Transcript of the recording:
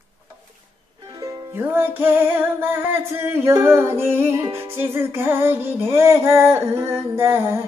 夜明けを待つように静かに願うんだ。